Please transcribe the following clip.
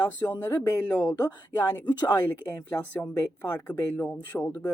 Enflasyonları belli oldu. Yani 3 aylık enflasyon farkı belli olmuş oldu.